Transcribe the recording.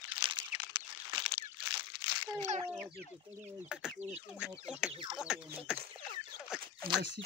Masi.